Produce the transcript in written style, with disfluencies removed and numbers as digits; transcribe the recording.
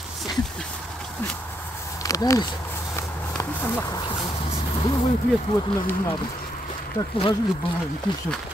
Подались? Было бы клетку в эту нам не надо. Так положили бумажник и все.